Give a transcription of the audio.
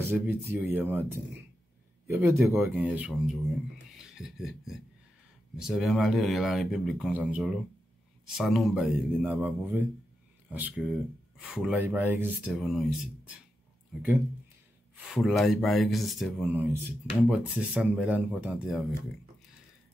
Se piti yo yè maten. Yo pete kòken yè swa m di w wi. Men se byen malere la repiblik konsa n solo. Sa nou bay li n ap apwouve. Paske foulay pa egziste pou nou isit. Ok? Foulay pa egziste pou nou isit. Nenpòt ti sa n bay la nou kontante avèk li.